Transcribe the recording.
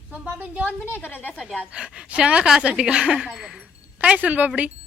सोनपापडीन जेवण बी नाही करेल त्यासाठी आज. शेंगा खासाठी का? काय झालं? काय सोनपापडी?